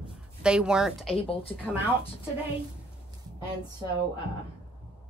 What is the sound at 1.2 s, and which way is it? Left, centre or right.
Speech, centre.